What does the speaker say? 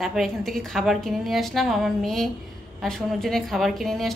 তারপর এখান থেকে খাবার কিনে নিয়ে আসলাম, আমার মেয়ে আর সোনুর জন্য খাবার কিনে নিয়ে।